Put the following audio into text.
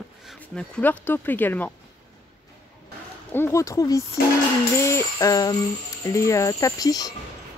On a couleur taupe également. On retrouve ici les tapis.